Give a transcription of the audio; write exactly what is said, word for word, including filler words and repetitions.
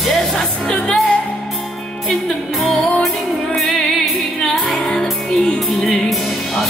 As I stood there in the morning rain, I had a feeling.